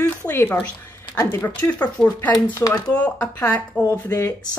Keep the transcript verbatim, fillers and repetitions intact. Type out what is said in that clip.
Flavours, and they were two for four pounds, so I got a pack of the